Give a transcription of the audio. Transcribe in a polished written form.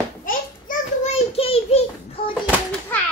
哎，这是我 KP 口技。